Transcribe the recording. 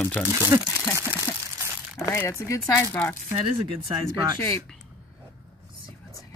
Sometime soon. All right, that's a good size box. That is a good size box. Good shape. Let's see what's in